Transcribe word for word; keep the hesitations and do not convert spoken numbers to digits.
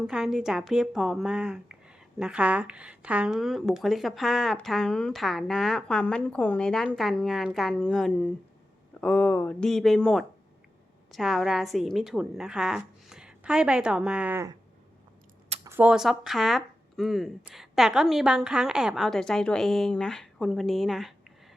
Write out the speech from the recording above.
ข้างที่จะเพียบพร้อมมาก นะคะ ทั้งบุคลิกภาพ ทั้งฐานะความมั่นคงในด้านการงานการเงิน เออ ดีไปหมด ชาวราศีมิถุนนะคะ ไพ่ใบต่อมา Four of Cups อืม แต่ก็มีบางครั้งแอบเอาแต่ใจตัวเองนะ คนคนนี้นะ